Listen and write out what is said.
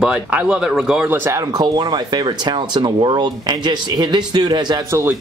But I love it regardless. Adam Cole, one of my favorite talents in the world, and just this dude has absolutely